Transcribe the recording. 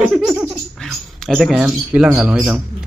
तेका हें पिलांक घालूं वयता.